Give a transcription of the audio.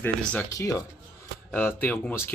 Deles aqui, ó. Ela tem algumas que